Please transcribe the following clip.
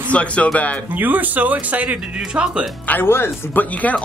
Sucks so bad. You were so excited to do chocolate. I was, but you can't